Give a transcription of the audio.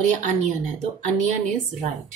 और ये अनियन है, तो onion is right.